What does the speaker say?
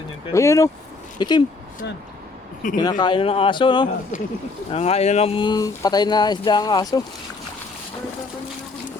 Ayun oh, itim. Saan? Kinakain na ng aso, no? Nangain na ng patay na isda ang aso.